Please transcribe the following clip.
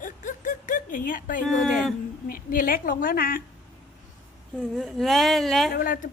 กึกกึกกึกอย่างเงี้ยตัวเองดูเด่นเนี่ยนี่เล็กลงแล้วนะ และ แล้วเวลาจะ